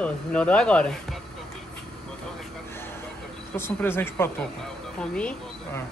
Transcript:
Melhorou agora. Trouxe um presente pra tu. Pra mim? É.